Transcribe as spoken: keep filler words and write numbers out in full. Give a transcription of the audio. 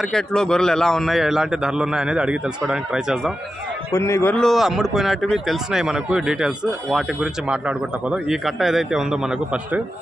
మార్కెట్లో గొర్రెలు ఎలా ఉన్నాయి, ఎలాంటి ధరలు ఉన్నాయి అనేది అడిగి తెలుసుకోవడానికి ట్రై చేద్దాం. కొన్ని గొర్రెలు అమ్ముడుపోయినట్టువి తెలిసినాయి మనకు డీటెయిల్స్, వాటి గురించి మాట్లాడుకుంటా పోదాం. ఈ కట్ట ఏదైతే ఉందో మనకు ఫస్ట్.